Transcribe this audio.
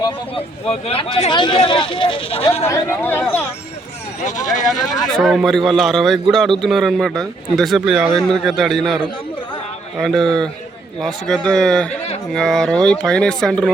So మరి వాళ్ళు 60కి కూడా అడుగుతున్నారు అనమాట. ఇంతసేపు 58కి అయితే అడిగినారు. అండ్ లాస్ట్కి అయితే ఇంకా 60 పైన ఇస్తా అంటున్నారు.